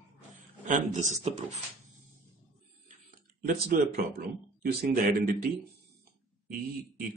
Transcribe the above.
And this is the proof. Let's do a problem using the identity E